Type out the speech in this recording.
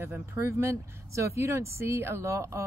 Of improvement. So if you don't see a lot